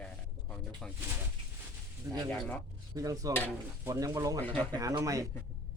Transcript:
ของอยู่ของกินก็หลายอย่างเนาะ คือยังช่วงฝนยังบ่ลงกันนะครับไปหาหน่อไม้